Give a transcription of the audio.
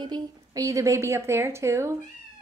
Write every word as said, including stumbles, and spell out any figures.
Baby? Are you the baby up there too?